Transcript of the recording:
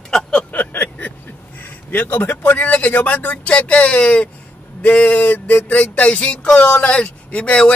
Dólares. Dije, ¿cómo es posible que yo mando un cheque de 35 dólares y me